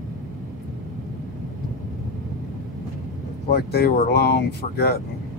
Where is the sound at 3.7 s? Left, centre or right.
Left.